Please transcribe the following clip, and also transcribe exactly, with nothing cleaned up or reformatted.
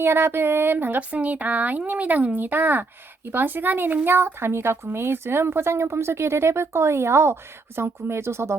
여러분 반갑습니다. 흰님이당입니다. 이번 시간에는요, 다미가 구매해준 포장용품 소개를 해볼 거예요. 우선 구매해줘서 너무